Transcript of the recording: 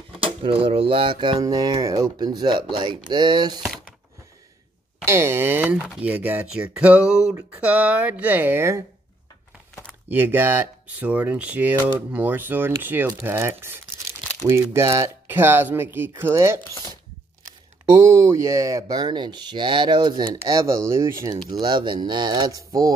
Put a little lock on there. It opens up like this. And you got your code card there. You got Sword and Shield, more Sword and Shield packs. We've got Cosmic Eclipse. Oh yeah, Burning Shadows and Evolutions. Loving that. That's 4.